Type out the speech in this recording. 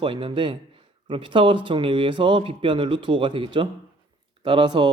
있는데, 그럼 피타고라스 정리에 의해서 빗변은 루트 5가 되겠죠. 따라서